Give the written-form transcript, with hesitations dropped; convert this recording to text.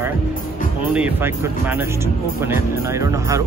Only if I could manage to open it, and I don't know how to